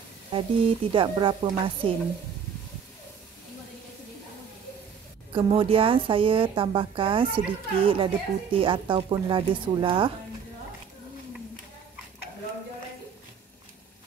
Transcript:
Jadi tidak berapa masin. Kemudian saya tambahkan sedikit lada putih ataupun lada sulah.